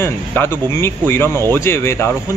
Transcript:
나도 못 믿고 이러면 어제 왜 나를